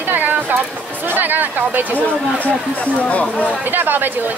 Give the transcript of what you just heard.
你等下共我，你等下共我买一份。你等下帮我买一份。